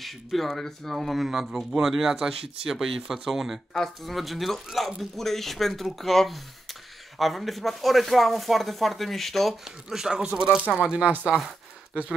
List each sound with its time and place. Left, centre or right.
0.0 s speech: centre
9.7 s speech: centre